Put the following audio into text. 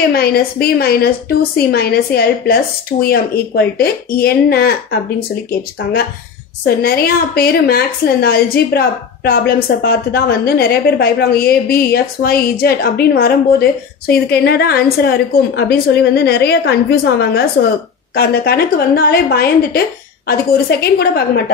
Minus B minus 2C minus L plus 2M equal to என்ன அப்படின்னு சொல்லி கேட்டிருக்காங்க. ஸோ நிறையா பேர் மேக்ஸில் இந்த அல்ஜிப்ரா ப்ராப்ளம்ஸை பார்த்து தான் வந்து நிறைய பேர் பயப்படுவாங்க. ஏ B X Y Z அப்படின்னு வரும்போது ஸோ இதுக்கு என்னதான் ஆன்சராக இருக்கும் அப்படின்னு சொல்லி வந்து நிறைய கன்ஃபியூஸ் ஆவாங்க. ஸோ அந்த கணக்கு வந்தாலே பயந்துட்டு அதுக்கு ஒரு செகண்ட் கூட பார்க்க மாட்டாங்க.